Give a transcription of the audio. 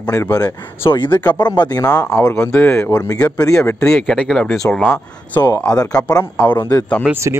பண்ணியிருப்பார். ஸோ இதுக்கப்புறம் பார்த்தீங்கன்னா அவருக்கு வந்து ஒரு மிகப்பெரிய வெற்றியே கிடைக்கல அப்படின்னு சொல்லலாம். ஸோ அதற்கப்புறம் அவர் வந்து தமிழ் சினிமா.